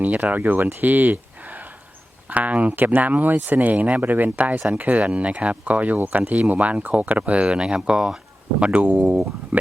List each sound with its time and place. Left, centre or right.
0.0 s speech: right
0.8 s a sound: right
2.3 s speech: right